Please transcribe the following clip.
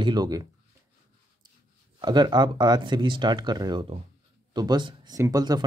ही लोगे अगर आप आज से भी स्टार्ट कर रहे हो तो। बस सिंपल सा।